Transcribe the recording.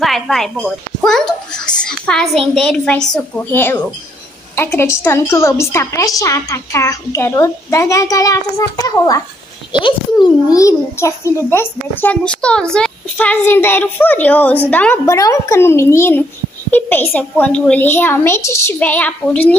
Vai, vai, bora. Quando o fazendeiro vai socorrê-lo, acreditando que o lobo está prestes a atacar o garoto, dá gargalhadas até rolar. Esse menino, que é filho desse daqui, é gostoso. O fazendeiro furioso dá uma bronca no menino e pensa quando ele realmente estiver em apuros,